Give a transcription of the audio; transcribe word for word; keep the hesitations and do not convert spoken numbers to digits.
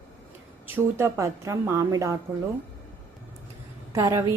చూతపత్రం, మామిడాకులు, కరవి.